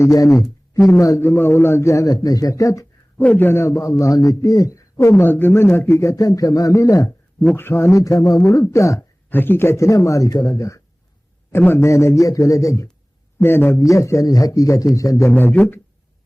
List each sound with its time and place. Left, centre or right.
0.0 s a man's voice: left
1.2 s a man's voice: left
3.2 s a man's voice: left
7.5 s a man's voice: left
9.0 s a man's voice: left
13.4 s speech: left
13.7 s a man's voice: left
15.3 s speech: left